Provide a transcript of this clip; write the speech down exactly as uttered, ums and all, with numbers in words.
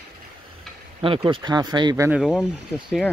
And of course Cafe Benidorm just here.